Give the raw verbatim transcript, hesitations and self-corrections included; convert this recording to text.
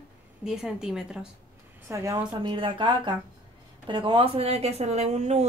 diez centímetros. O sea que vamos a medir de acá a acá. Pero como vamos a tener que hacerle un nudo,